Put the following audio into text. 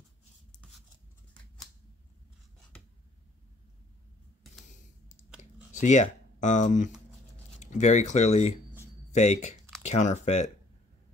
So yeah, very clearly fake, counterfeit.